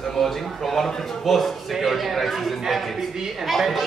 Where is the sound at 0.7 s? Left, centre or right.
Centre.